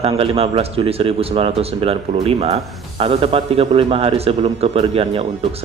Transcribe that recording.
Tanggal 15 Juli 1995 atau tepat 35 hari sebelum kepergiannya untuk